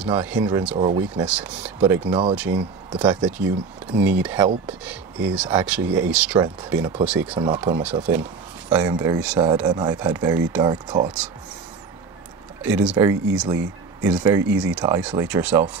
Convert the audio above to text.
Not a hindrance or a weakness, but acknowledging the fact that you need help is actually a strength. Being a pussy because I'm not putting myself in. I am very sad and I've had very dark thoughts. It is very easy to isolate yourself.